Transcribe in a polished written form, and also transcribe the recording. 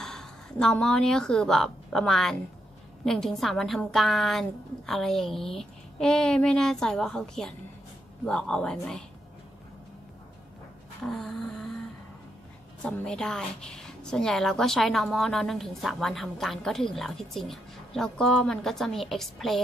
Normal นี่ก็คือแบบประมาณ 1-3 วันทำการอะไรอย่างนี้ เอ๊ไม่แน่ใจว่าเขาเขียน บอกเอาไว้ไหม จำไม่ได้ ส่วนใหญ่เราก็ใช้ normal เนาะ1-3 วันทำการก็ถึงแล้วที่จริงอะแล้วก็มันก็จะมี express.